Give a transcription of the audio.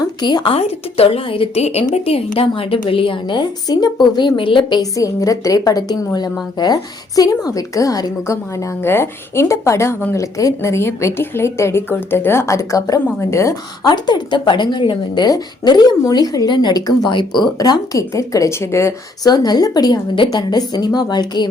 ராம்கி 1985ஆம் ஆண்டு வெளியான சின்ன பூவே மெல்ல பேசு என்கிற திரைப்படத்தின் மூலமாக சினிமாவிற்கு அறிமுகமானாங்க. இந்த படம் அவங்களுக்கு நிறைய வெற்றிகளை தேடி கொடுத்தது. அதுக்கப்புறமா வந்து அடுத்தடுத்த படங்கள்ல வந்து நிறைய மொழிகளில் நடிக்கும் வாய்ப்பு ராம்கிக்கு கிடைச்சது. ஸோ நல்லபடியாக வந்து தன்னோட சினிமா வாழ்க்கையை